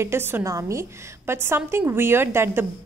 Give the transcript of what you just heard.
It is tsunami, but something weird that the